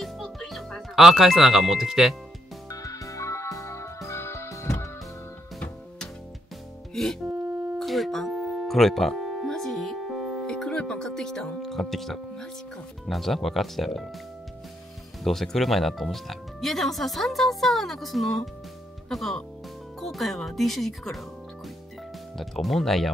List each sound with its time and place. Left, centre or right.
0.0 s music: centre
2.7 s music: left
6.9 s music: centre
13.0 s speech: centre
15.2 s speech: centre
22.4 s speech: centre